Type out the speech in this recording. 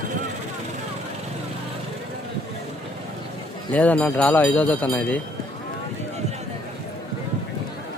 లేదన్నా, డ్రాలో ఐదో జత అన్న ఇది.